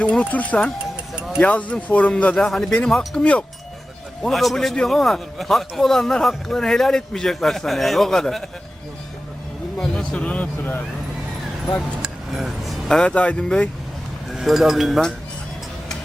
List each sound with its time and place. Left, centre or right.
0.0 s a man's voice: centre
9.7 s speech: centre
12.0 s speech: centre
13.0 s speech: centre
14.3 s a man's voice: centre